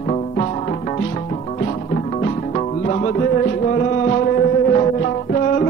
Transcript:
Lamadee walaale.